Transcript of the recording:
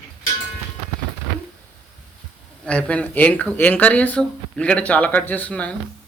అయిపోయింది. ఏం కర్రీ చేస్తావు? ఉల్లిగడ్డ చాలా కట్ చేస్తున్నాను.